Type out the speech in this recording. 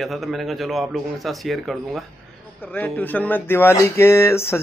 था, तो मैंने कहा चलो आप लोगों के साथ शेयर कर दूंगा। कर रहे हैं ट्यूशन में दिवाली के।